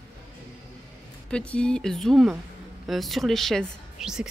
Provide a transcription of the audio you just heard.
Petit zoom sur les chaises. Je sais que